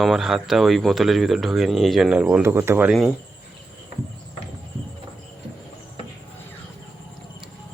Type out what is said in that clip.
আমার হাতটা ওই বোতলের ভিতর ঢোকেনি, এই জন্য আর বন্ধ করতে পারিনি।